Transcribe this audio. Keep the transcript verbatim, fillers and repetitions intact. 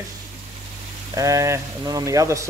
Uh, and then on the other side,